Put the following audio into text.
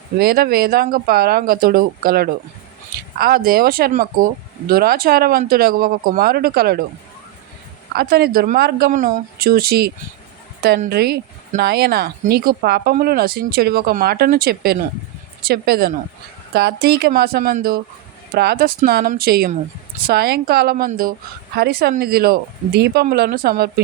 వేద వేదాంగ పారంగతుడు కలడు. ఆ దేవశర్మకు దురాచారవంతుడగు ఒక కుమారుడు కలడు. అతని దుర్మార్గమును చూచి, తండ్రి నాయన, నీకు పాపములు నశించెడి ఒక మాటను చెప్పెదను. కార్తీక మాసమందు ప్రాతఃస్నానం చేయుము. సాయంకాలమందు హరి సన్నిధిలో దీపములను సమర్పించుము.